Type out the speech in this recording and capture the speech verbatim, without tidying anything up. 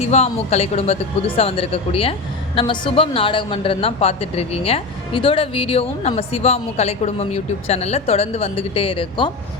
சிவா அம்மு கலை குடும்பத்துக்கு புதுசாக வந்திருக்கக்கூடிய நம்ம சுபம் நாடக மன்றம் தான் பார்த்துட்டு இருக்கீங்க. இதோட வீடியோவும் நம்ம சிவா அம்மு கலை குடும்பம் யூடியூப் சேனலில் தொடர்ந்து வந்துக்கிட்டே இருக்கும்.